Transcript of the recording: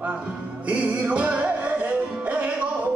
Y luego.